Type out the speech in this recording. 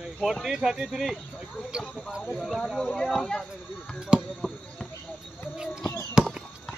40-33.